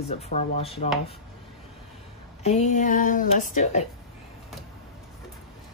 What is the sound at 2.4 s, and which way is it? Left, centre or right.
Speech, centre.